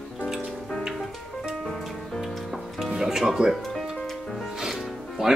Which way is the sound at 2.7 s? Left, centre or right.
Centre.